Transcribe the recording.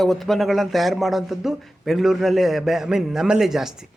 ಉತ್ಪನ್ನಗಳನ್ನು ತಯಾರು ಮಾಡುವಂಥದ್ದು ಬೆಂಗಳೂರಿನಲ್ಲೇ, I mean ನಮ್ಮಲ್ಲೇ ಜಾಸ್ತಿ.